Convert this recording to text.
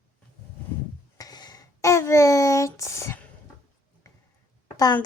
Evet. Ben